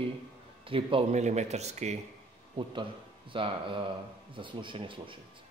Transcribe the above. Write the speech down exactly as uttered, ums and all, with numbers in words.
tri i pol milimetarski utor za, za slušanje slušalice.